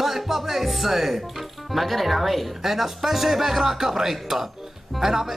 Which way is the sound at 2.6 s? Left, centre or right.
Centre.